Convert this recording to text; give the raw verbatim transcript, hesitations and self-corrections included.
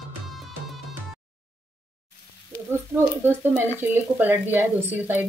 तो दोस्तों दोस्तों मैंने चिल्ले को पलट दिया है दूसरी साइड।